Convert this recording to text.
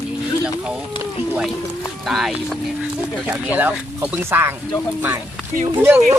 อยู่นี้แล้วเขาป่วยตายอยู่ตรงเนี้ยแถวๆนี้แล้วเขาเพิ่งสร้างใหม่